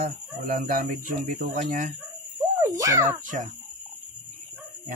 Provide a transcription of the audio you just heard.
Walang damage yung bituka niya. Sa lahat siya.